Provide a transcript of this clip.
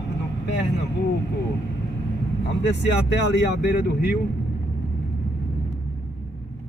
No Pernambuco. Vamos descer até ali à beira do rio.